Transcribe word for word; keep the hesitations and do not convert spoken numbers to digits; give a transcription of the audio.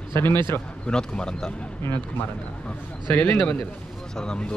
Sir, ನಿಮ್ಮ ಹೆಸರು? ವಿನೋದ್ ಕುಮಾರ್ ಅಂತ. ವಿನೋದ್ ಕುಮಾರ್ ಅಂತ. ಸರ್, ಎಲ್ಲಿಂದ ಬಂದಿರೋದು? ಸರ್, ನಮ್ಮದು.